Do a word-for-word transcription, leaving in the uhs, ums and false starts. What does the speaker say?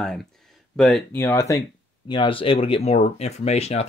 But, you know, I think, you know, I was able to get more information out.